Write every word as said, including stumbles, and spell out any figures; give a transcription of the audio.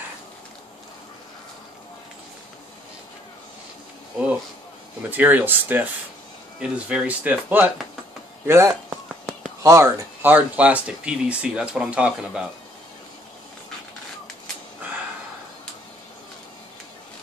Oh, the material's stiff. It is very stiff, but hear that? Hard, hard plastic, P V C, that's what I'm talking about.